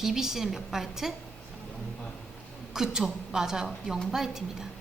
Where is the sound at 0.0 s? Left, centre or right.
Centre.